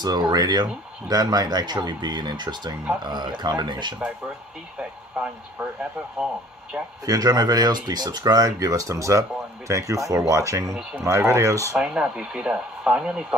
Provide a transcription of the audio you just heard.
Little radio. That might actually be an interesting combination. If you enjoy my videos, please subscribe, give us thumbs up. Thank you for watching my videos. Spina bifida finally.